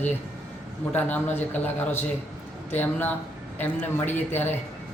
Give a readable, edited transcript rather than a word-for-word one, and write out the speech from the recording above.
જે મોટા નામના જે કલાકારો છે, તો એમને મળીએ ત્યારે.